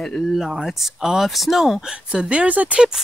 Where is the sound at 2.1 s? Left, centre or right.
Centre.